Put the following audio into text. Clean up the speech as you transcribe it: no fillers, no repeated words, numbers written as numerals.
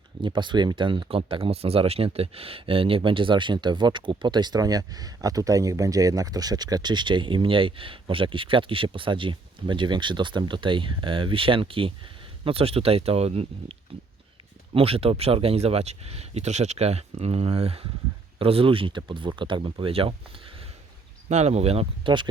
Nie pasuje mi ten kąt tak mocno zarośnięty. Niech będzie zarośnięte w oczku po tej stronie, a tutaj niech będzie jednak troszeczkę czyściej i mniej. Może jakieś kwiatki się posadzi, będzie większy dostęp do tej wisienki. No coś tutaj to muszę to przeorganizować i troszeczkę rozluźnić to podwórko, tak bym powiedział. No ale mówię, no troszkę.